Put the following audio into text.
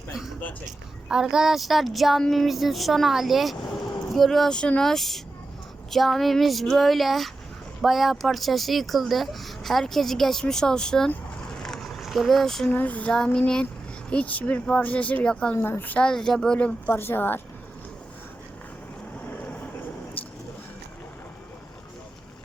Arkadaşlar camimizin son hali görüyorsunuz. Camimiz böyle bayağı parçası yıkıldı. Herkesi geçmiş olsun. Görüyorsunuz caminin hiçbir parçası bile kalmamış. Sadece böyle bir parça var.